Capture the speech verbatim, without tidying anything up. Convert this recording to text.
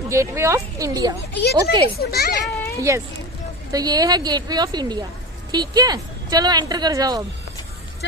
Gateway of India. Okay, yes, तो ये है गेटवे ऑफ इंडिया। ठीक है, चलो एंटर कर जाओ अब।